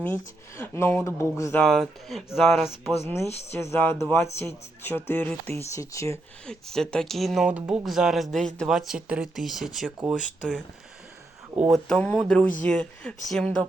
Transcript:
Ноутбук зараз по знижці за 24 тисячі. Це такий ноутбук зараз десь 23 тисячі коштує. От, тому, друзі, всім до.